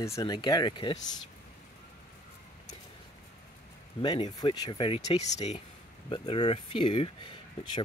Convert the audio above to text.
Is an agaricus, many of which are very tasty, but there are a few which are